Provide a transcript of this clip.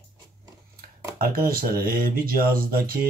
Arkadaşlar bir cihazdaki